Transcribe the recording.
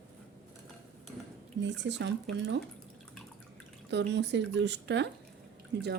নিচে সম্পূর্ণ তরমুজের জুসটা।